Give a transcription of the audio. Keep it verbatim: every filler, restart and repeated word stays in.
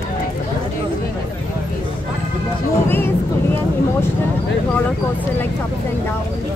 Movie is fully an emotional roller coaster, like ups and downs.